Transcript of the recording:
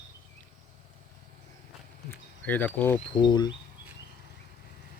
এই দেখো ফুল।